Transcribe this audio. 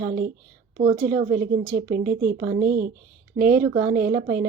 పూజలో వెలిగించే పిండి దీపాన్ని నేరుగా నేలపైన.